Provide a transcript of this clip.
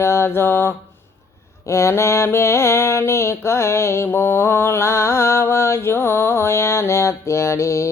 એને બેની કઈ બોલાવજો, એને તેડી.